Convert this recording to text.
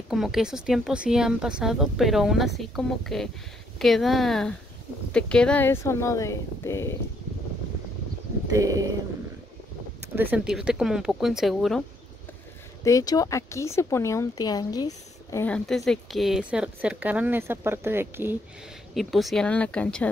Como que esos tiempos sí han pasado, pero aún así como que te queda eso, ¿no? De sentirte como un poco inseguro. De hecho, aquí se ponía un tianguis antes de que cercaran esa parte de aquí y pusieran la cancha.